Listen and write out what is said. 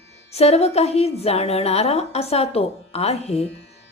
सर्व काही जाणणारा असा तो आहे.